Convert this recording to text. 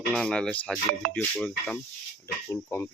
না, নাহলে সাজিয়ে ভিডিও করে দিতাম। এটা ফুল কমপ্লিট।